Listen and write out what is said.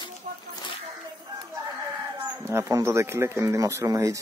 ଆପଣ ତ ଦେଖିଲେ କେମିତି ମସରୁମ୍ ହେଇଛି।